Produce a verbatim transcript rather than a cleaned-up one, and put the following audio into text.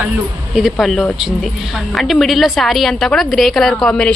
పళ్ళు. ఇది పళ్ళు వచ్చింది. అంటే మిడిల్లో శారీ అంతా కూడా grey colour combination.